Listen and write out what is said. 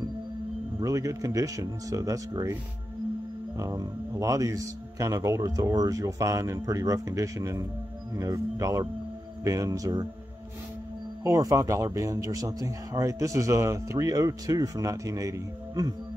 Really good condition, so that's great. A lot of these kind of older Thors you'll find in pretty rough condition in, you know, dollar bins or $5 bins or something. All right, this is a 302 from 1980.